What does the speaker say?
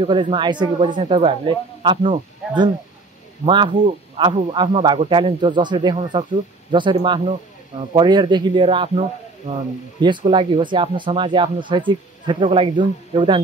कलेजमा आइसकेपछि चाहिँ तपाईँहरूले आफ्नो जुन म आफूमा भएको ट्यालेन्ट जसरी देखाउन सक्छु, जसरी म आफ्नो करियरदेखि लिएर आफ्नो देशको लागि होस् या आफ्नो समाज या आफ्नो शैक्षिक क्षेत्रको लागि जुन योगदान।